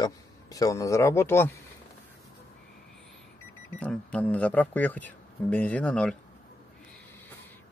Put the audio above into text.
Все, она заработала. Надо на заправку ехать. Бензина ноль.